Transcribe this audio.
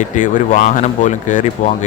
ഒരു വാഹനം പോലും കയറി പോകാൻ.